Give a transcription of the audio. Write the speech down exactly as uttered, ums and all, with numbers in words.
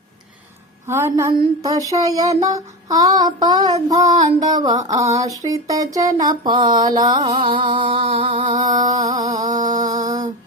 ಅನಂತ ಶಯನ ಆಪದ್ಬಾಂಧವ ಆಶ್ರಿತ ಜನಪಾಲ.